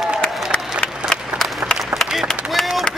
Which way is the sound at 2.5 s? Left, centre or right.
Centre.